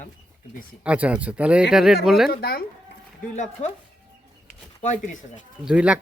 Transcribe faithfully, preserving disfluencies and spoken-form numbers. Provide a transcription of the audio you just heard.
একটু বেশি। আচ্ছা আচ্ছা, তাহলে এটা রেট বললেন? দাম দুই লক্ষ পঁয়ত্রিশ হাজার। দুই লাখ।